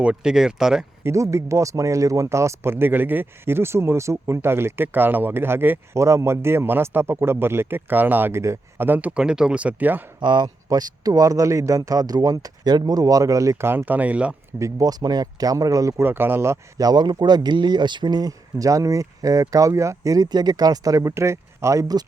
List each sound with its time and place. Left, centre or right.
0.0 s speech: centre
1.0 s a man's voice: right
6.0 s a man's voice: right
9.1 s speech: centre
10.2 s speech: right
13.7 s speech: right
14.6 s speech: right
16.0 s a man's voice: right
16.7 s speech: right
20.1 s speech: right
21.2 s speech: right